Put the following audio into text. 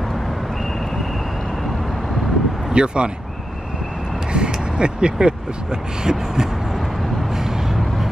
You're funny.